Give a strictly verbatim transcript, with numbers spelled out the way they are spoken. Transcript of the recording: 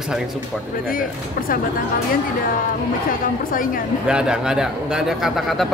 Saling support. Jadi Berarti nggak ada. Persahabatan kalian tidak memecahkan persaingan? Nggak ada, nggak ada, nggak ada kata-kata.